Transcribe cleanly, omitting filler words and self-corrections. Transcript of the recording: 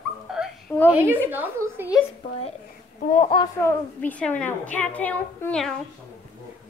And you can also see his butt. We'll also be showing out cattail. Meow.